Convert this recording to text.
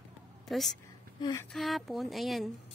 Tapos, kahapon, ayan.